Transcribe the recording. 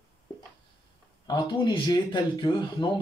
أعطوني G tel que nombre.